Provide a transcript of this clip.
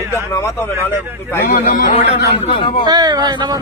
নামাতে হবে, নাহলে। এই ভাই, নামান।